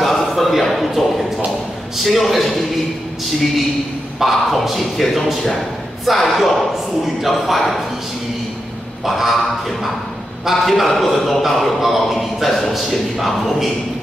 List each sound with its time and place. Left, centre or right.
0.0 s a sound: centre
2.0 s speech: centre
4.2 s speech: centre
9.0 s speech: centre
10.5 s speech: centre